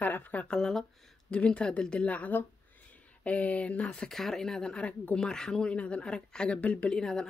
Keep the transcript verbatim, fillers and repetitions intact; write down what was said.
Qaar afkaa qalalo, dubintaa dildilaacdo, naasakaar inaadan arag, gumaar xanuun inaadan arag, caga balbal inaadan.